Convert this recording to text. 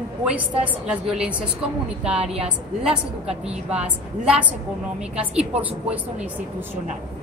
Puestas las violencias comunitarias, las educativas, las económicas y por supuesto la institucional.